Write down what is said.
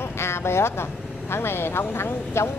ABS nè. Thắng này thắng chống.